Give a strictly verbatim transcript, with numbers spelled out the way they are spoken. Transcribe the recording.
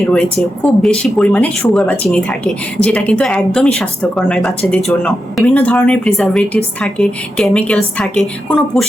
রয়েছে, খুব বেশি পরিমাণে সুগার বা চিনি থাকে, যেটা কিন্তু একদমই স্বাস্থ্যকর নয় বাচ্চাদের জন্য। বিভিন্ন ধরনের প্রিজারভেটিভস থাকে, কেমিক্যালস থাকে, কোনো পুষ্টি।